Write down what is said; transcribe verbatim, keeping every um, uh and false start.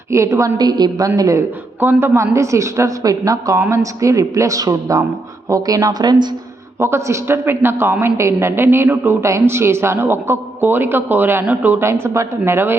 ఎటువంటి ఇబ్బంది లేదు. కొంతమంది సిస్టర్స్ పెట్టిన కామెంట్స్కి రిప్లైస్ చూద్దాము, ఓకేనా ఫ్రెండ్స్? ఒక సిస్టర్ పెట్టిన కామెంట్ ఏంటంటే, నేను టూ టైమ్స్ చేశాను, ఒక్క కోరిక కోరాను two times, but నెరవే.